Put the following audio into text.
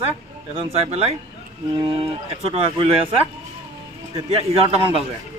Patient চাই পেলাই 100 টকাকৈ লৈ আছে। তেতিয়া 11টামান বাজে।